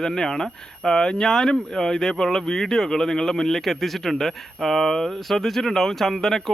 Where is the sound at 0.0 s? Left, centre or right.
Centre.